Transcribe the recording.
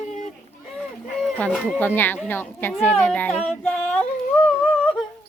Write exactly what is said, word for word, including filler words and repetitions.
ความถูกข์ความยากพี่น้องจักเสียใด